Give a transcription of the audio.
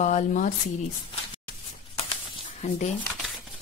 Balmer series అంటే.